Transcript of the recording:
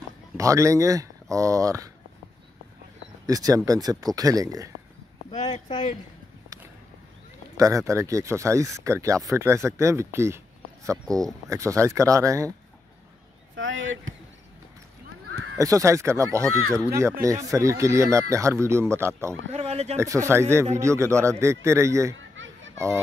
भाग लेंगे और इस चैम्पियनशिप को खेलेंगे। Back side. तरह तरह की एक्सरसाइज करके आप फिट रह सकते हैं। विक्की सबको एक्सरसाइज करा रहे हैं। साइड। एक्सरसाइज करना बहुत ही ज़रूरी है अपने शरीर के लिए। मैं अपने हर वीडियो में बताता हूँ, एक्सरसाइजें वीडियो के द्वारा देखते रहिए। और।